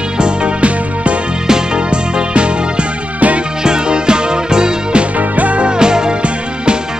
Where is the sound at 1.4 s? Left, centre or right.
Centre; by 3.4 s right.